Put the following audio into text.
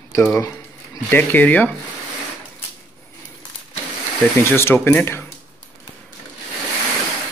The deck area. Let me just open it.